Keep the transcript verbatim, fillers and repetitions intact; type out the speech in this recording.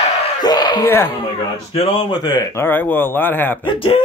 Yeah. Oh my God, just get on with it. All right, well, a lot happened. It did.